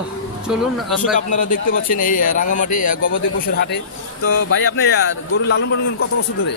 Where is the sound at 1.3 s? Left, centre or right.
Left.